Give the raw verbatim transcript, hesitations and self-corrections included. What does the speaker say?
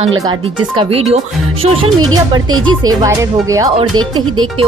लगा दी, जिसका video social media पर तेजी से वायरल हो गया और देखते ही देखते।